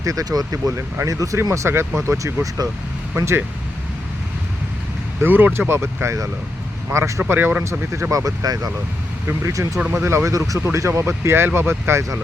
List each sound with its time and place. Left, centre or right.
0.0 s speech: right
3.2 s speech: right
5.2 s speech: right
7.2 s speech: right
7.6 s speech: right
8.1 s speech: right
9.9 s speech: right